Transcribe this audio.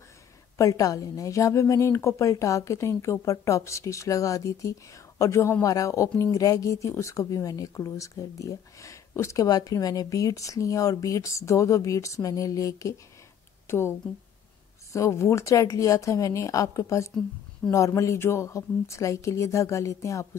पलटा लेना है। यहाँ पे मैंने इनको पलटा के तो इनके ऊपर टॉप स्टिच लगा दी थी और जो हमारा ओपनिंग रह गई थी उसको भी मैंने क्लोज कर दिया। उसके बाद फिर मैंने बीड्स लिया और बीड्स दो दो बीड्स मैंने लेके तो वूल थ्रेड लिया था मैंने। आपके पास नॉर्मली जो हम सिलाई के लिए धागा लेते हैं आप।